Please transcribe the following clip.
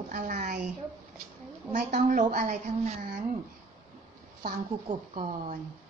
อะไร ไม่ต้องลบอะไรทั้งนั้น ฟังครูกบก่อน